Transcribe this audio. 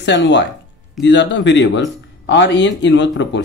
And y, these are the variables, are in inverse proportion.